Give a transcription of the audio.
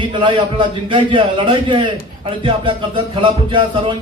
ही लढाई आपल्याला जिंकायची आहे, लढायची आहे आणि ती आपल्या कर्जत खालापूरच्या सर्वांची.